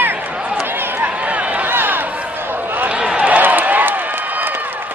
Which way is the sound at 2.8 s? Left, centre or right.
Right.